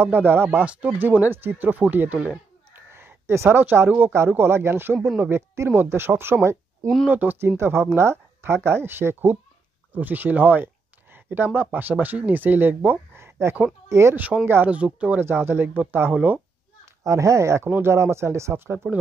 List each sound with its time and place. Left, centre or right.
0.0 s speech: right
2.7 s a sound: right
4.3 s speech: right
7.1 s speech: right
14.1 s speech: right
15.2 s speech: right
16.8 s speech: right